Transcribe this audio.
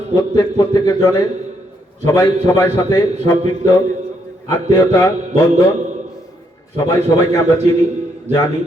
প্রত্যেকের জনের সবাই সবার সাথে সম্পৃক্ত, আত্মীয়তা বন্ধন, সবাই সবাইকে আমরা চিনি, জানি।